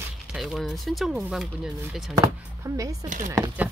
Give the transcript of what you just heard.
자, 이거는 순천 공방분이었는데 전에 판매했었던 아이죠.